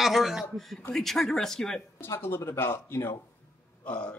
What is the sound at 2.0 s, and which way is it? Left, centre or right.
Speech, left.